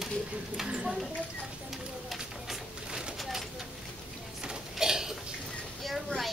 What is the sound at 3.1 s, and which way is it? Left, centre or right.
Vehicle, centre.